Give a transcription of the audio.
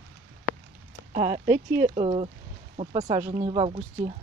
А эти вот посаженные в августе.